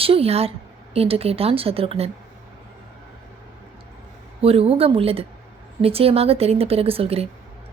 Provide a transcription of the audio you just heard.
யார் என்று கேட்டான் சத்ருக்னன். ஒரு ஊகம் உள்ளது, நிச்சயமாக தெரிந்த பிறகு சொல்கிறேன்.